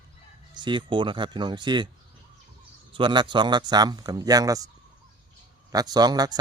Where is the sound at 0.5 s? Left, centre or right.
Centre.